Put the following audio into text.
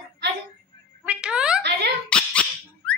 आजा। मिट्टू। आजा।